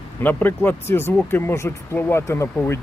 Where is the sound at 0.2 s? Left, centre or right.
Left.